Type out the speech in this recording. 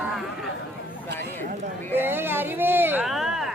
ஏய் அறிவே.